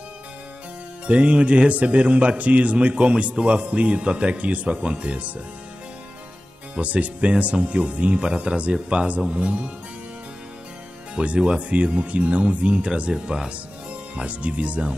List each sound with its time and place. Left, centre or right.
1.0 s a man's voice: right
6.7 s a man's voice: right
11.1 s a man's voice: right
14.1 s a man's voice: right